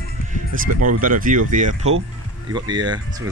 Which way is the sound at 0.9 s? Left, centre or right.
Right.